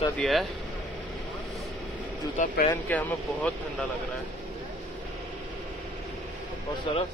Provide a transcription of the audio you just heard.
दिया है, जूता पहन के हमें बहुत ठंडा लग रहा है। और सरफ।